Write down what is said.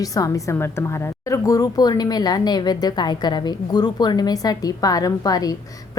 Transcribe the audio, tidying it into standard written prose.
स्वामी समर्थ महाराज. तर गुरुपौर्णिमेला नैवेद्य काय करावे? गुरुपौर्णिमेसाठी पारंपरिक.